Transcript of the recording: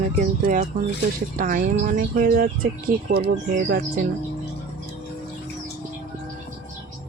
কিন্তু এখন তো সে টাইম অনেক হয়ে যাচ্ছে, কি করব ভেবে পাচ্ছি না।